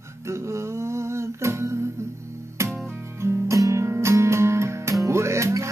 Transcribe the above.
Da, da. Well,